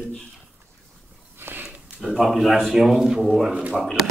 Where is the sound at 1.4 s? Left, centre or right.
Right.